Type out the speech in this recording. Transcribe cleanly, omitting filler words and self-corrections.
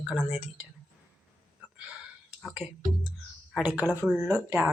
നിൽക്കണമെന്ന് കരുതിയിട്ടാണ്. ഓക്കെ, അടുക്കള ഫുള്ള്.